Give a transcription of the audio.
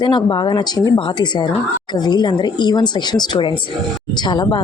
నాకు బాగా నచ్చింది, బాగా తీశారు. వీళ్ళందరూ E1 section students, చాలా బాగా.